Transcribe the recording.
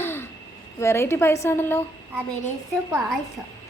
Variety പായസമാണല്ലോ. പായസം.